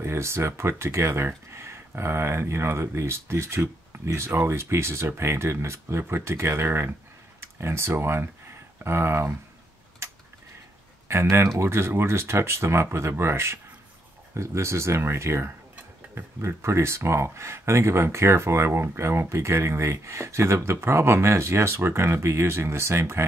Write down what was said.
Is put together, and you know that all these pieces are painted and they're put together and so on. And then we'll just touch them up with a brush. This is them right here. They're pretty small. I think if I'm careful, I won't be getting the. See, the problem is, yes, we're going to be using the same kind.